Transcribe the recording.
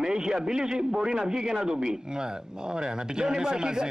Με έχει απειλήσει, μπορεί να βγει και να το πει. Ναι, ωραία, να επικοινωνήσω μαζί.